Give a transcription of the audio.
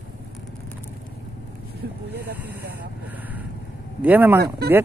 Dia memang dia.